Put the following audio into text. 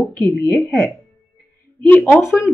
के लिए है। He often